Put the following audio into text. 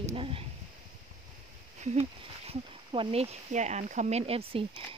นะ วันนี้ยายอ่านคอมเมนต์ FC